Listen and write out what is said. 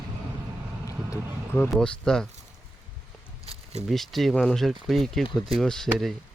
দুঃখ অবস্থা। বৃষ্টি মানুষের কি কি ক্ষতি করছে রে।